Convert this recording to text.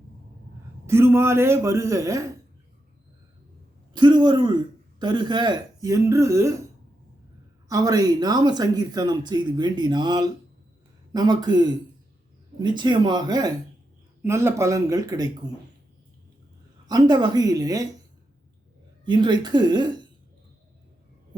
திருமாலே வருக, திருவருள் தருக என்று அவரை நாம சங்கீர்த்தனம் செய்து வேண்டினால் நமக்கு நிச்சயமாக நல்ல பலன்கள் கிடைக்கும். அந்த வகையிலே இன்றைக்கு.